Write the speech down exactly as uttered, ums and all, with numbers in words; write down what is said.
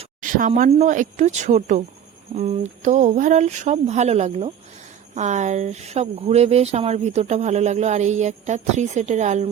সামান্য একটু ছোট। তো ওভারঅল সব ভালো লাগলো, আর সব ঘুরে বেশ আমার ভিতরটা ভালো লাগলো। আর এই একটা থ্রি সেটের আল।